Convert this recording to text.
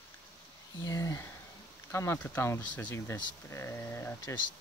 Cam atât am vrut să zic despre acest